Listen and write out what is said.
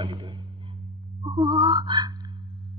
Gitu. Oh.